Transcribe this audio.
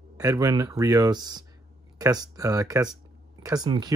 Edwin Rios, Keston.